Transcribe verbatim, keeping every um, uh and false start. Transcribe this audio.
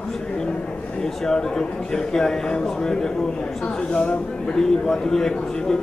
Second Asiad जो खेल के आए हैं, उसमें देखो सबसे ज़्यादा बड़ी बात यह है खुशी की।